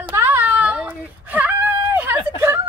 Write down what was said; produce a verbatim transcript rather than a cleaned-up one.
Hello. Hey. Hi. How's it going?